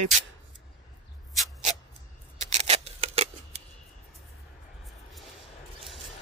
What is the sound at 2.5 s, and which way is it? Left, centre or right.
Scissors, right.